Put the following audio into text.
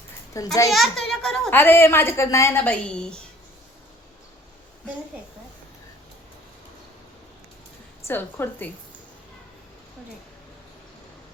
अरे चल जायचं. यार, तुझ्याकडे होतं. अरे, माझ्याकडे नाही ना बाई. तुम्ही फेकलं. चल, खोडते. पुढे.